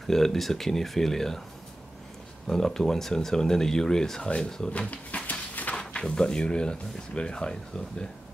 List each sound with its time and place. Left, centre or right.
0.0 s speech: centre
2.4 s speech: centre
4.7 s dog: left
5.8 s speech: centre